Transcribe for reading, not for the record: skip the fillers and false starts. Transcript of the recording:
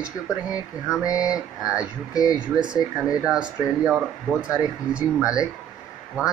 के ऊपर हैं कि हमें UK, USA, Canada, Australia और बहुत सारे खलीजी ममालिक वहाँ।